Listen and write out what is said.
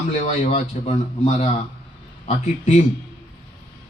લેવા એવા છે, પણ અમારા આખી ટીમ.